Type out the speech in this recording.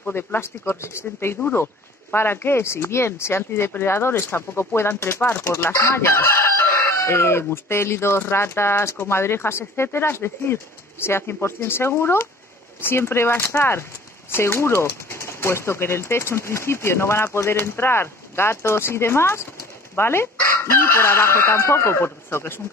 De plástico resistente y duro para que, si bien sean antidepredadores, tampoco puedan trepar por las mallas, mustélidos, ratas, comadrejas, etcétera. Es decir, sea 100% seguro. Siempre va a estar seguro, puesto que en el techo en principio no van a poder entrar gatos y demás, ¿vale? Y por abajo tampoco, puesto que es un